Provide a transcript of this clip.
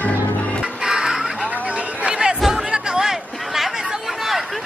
Đi về Seoul đấy các cậu ơi, lái về Seoul thôi.